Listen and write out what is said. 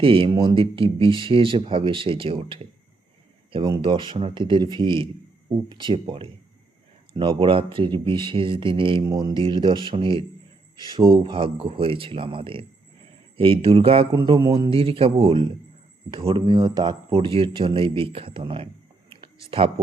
মন্দিরটি বিশেষভাবে সেজে ওঠে এবং দর্শনার্থীদের ভিড় উপচে পড়ে। নবরাত্রির বিশেষ দিনে এই মন্দির দর্শনের সৌভাগ্য হয়েছিল আমাদের। এই দুর্গাকুণ্ড মন্দির কেবল ধর্মীয় তাৎপর্যের জন্যই বিখ্যাত নয়, স্থাপত্য।